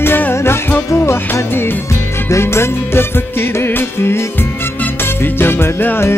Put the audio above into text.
مليانة حب وحنين، دايما تفكر فيك في جمال.